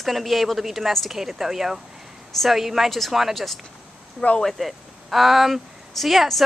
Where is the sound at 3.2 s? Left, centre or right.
Centre.